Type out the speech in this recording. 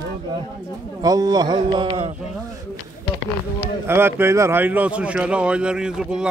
Allah Allah. Evet beyler, hayırlı olsun, şöyle oylarınızı kullan.